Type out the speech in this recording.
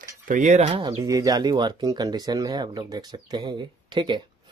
तो ये रहा, अभी ये जाली वर्किंग कंडीशन में है, आप लोग देख सकते हैं ये, ठीक है।